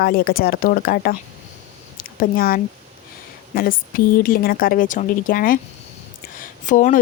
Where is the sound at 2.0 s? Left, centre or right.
Left.